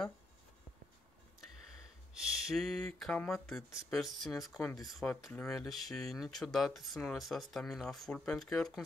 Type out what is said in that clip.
Și cam atât. Sper să țineți cont de sfaturile mele și niciodată să nu lăsați stamina full, pentru că eu oricum.